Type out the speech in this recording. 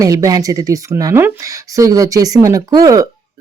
Elbow hands అయితే తీసుకున్నాను. So ఇది వచ్చేసి మనకు.